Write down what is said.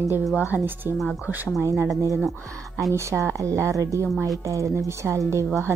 വിവാഹ നിശ്ചയം ആഘോഷമായി നടന്നിരുന്നു. അനിഷ അല്ല റെഡ്ഡിയുമായിട്ടായിരുന്നു വിശാലിന്റെ വിവാഹ.